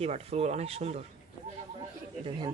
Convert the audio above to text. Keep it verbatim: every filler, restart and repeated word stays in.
But ফুলগুলো অনেক সুন্দর দেখেন।